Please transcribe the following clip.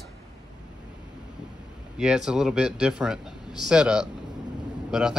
Yeah, it's a little bit different setup, but I